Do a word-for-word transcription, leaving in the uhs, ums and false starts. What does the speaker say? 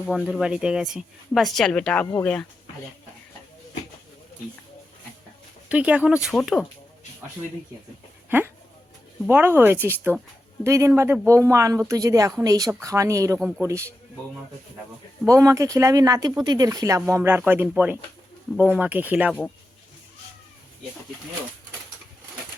বন্ধুর বাড়িতে গেছে। বাস চল বেটা, আব হো গয়া। খালি একটা একটা পিস একটা। তুই কি এখনো ছোট? অসুবিধা কি আছে? হ্যাঁ, বড় হয়েছিস তো, দুই দিন বাদে বৌমা আনবো, তুই যদি এখন এইসব খাওয়া নিয়ে এইরকম করিস। বৌমাকে খিলাবো। বৌমাকে খিলাবি, নাতিপুতিদের খিলাবো আমরা আর কয়দিন পরে বৌমাকে খিলাবো। একটা পিস নেবো।